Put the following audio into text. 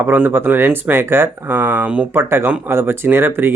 அப்புறம் வந்து பார்த்தோன்னா லென்ஸ் மேக்கர், முப்பட்டகம், அதை பற்றி நிறப்பிரிகை.